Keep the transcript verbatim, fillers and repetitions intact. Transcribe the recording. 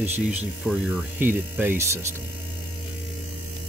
Is usually for your heated bay system.